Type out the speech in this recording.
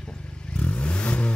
(no speech)